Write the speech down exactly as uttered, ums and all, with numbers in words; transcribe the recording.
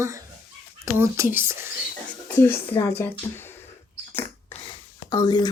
Don Twist. Twister alacaktım. Alıyorum.